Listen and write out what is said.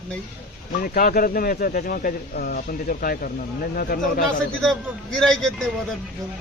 नाही. म्हणजे का करत नाही मग याचं त्याच्यामुळे काय आपण त्याच्यावर काय करणार नाही, न करणार काय करणार? असं तिथं गिराईक येत नाही बुवा आता.